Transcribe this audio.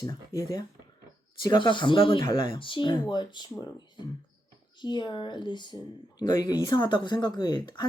이해돼요? 지각과 감각은 달라요. See, watch 뭐 이런 게 있어. Hear, listen. 그러니까 이게 이상하다고 생각을.